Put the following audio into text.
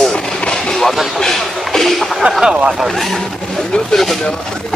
와사비 소스. 와사비. 음료수를 그러면.